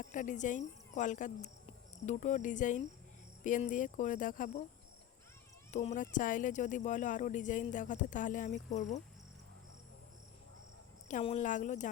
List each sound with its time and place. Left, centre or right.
0.0 s speech: left
5.7 s speech: left
11.1 s speech: left